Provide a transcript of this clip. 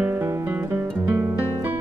(no speech)